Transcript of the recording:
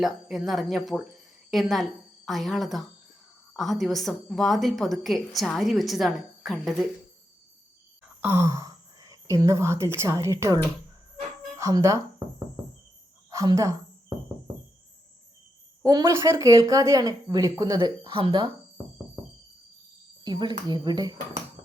എന്നറിഞ്ഞപ്പോൾ. എന്നാൽ അയാളതാ ആ ദിവസം വാതിൽ പതുക്കെ ചാരി വെച്ചതാണ് കണ്ടത്. ആ, ഇന്ന് വാതിൽ ചാരിയിട്ടേ ഉള്ളൂ. ഹംദ, ഹംദ. ഉമ്മുൽ ഖൈർ കേൾക്കാതെയാണ് വിളിക്കുന്നത്. ഹംദ, ഇവൾ എവിടെ?